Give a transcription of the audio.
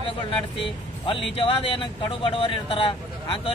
ನಡೆಸಿ ಅಲ್ಲಿ ನಿಜವಾದ ಏನು ಕಡು ಬಡವರು ಇರ್ತಾರ ಅಂಥವ್ರಿಗೆ.